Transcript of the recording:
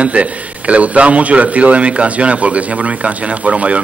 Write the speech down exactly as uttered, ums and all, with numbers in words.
Que le gustaba mucho el estilo de mis canciones, porque siempre mis canciones fueron mayormente.